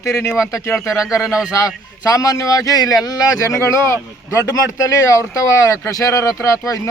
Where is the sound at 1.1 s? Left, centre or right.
Centre.